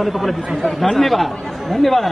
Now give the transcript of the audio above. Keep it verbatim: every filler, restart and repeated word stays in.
तपाईँलाई विश्वास। धन्यवाद, धन्यवाद।